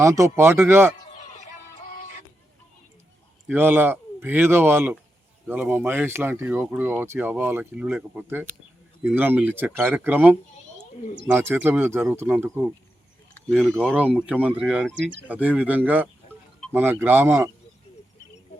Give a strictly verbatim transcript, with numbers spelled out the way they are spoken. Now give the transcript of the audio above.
దాంతో పాటుగా ఇవాళ పేదవాళ్ళు, ఇవాళ మా మహేష్ లాంటి యువకుడు కావచ్చు, ఈ అవ్వ వాళ్ళకి ఇల్లు లేకపోతే ఇందిరమ్మ ఇల్లు ఇచ్చే కార్యక్రమం నా చేతుల మీద జరుగుతున్నందుకు నేను గౌరవ ముఖ్యమంత్రి గారికి, అదేవిధంగా మన గ్రామ.